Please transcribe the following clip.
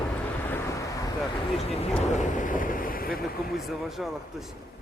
Так, нижня гілка, видно, комусь заважала, хтось.